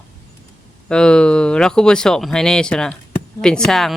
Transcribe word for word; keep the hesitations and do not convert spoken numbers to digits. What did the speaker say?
เออเราคือบ่ซ่อมให้แน่ซะนะเป็นช่าง.